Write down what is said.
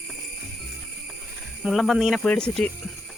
മുള്ളൻ പന്നീനെ പേടിച്ചിട്ട്.